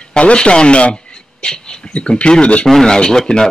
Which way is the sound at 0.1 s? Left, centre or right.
Left.